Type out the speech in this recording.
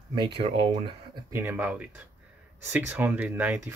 Make your own opinion about it. 695.